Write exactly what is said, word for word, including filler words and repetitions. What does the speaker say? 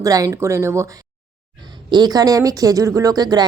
Grind করে নেব। এখানে আমি খেজুরগুলোকে গ্রাইন্ড।